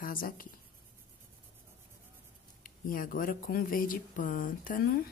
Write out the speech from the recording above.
Casa aqui. E agora, com o verde pântano.